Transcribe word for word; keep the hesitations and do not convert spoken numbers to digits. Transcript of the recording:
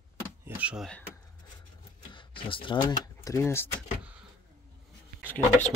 Još ove sa strane, trinaest. Skinuli smo.